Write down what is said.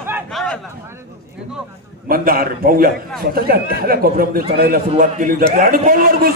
मंदार पाहूया, स्वतःच्या डाव्या कोपऱ्यामध्ये चढायला सुरुवात केली जाते आणि गोलवर.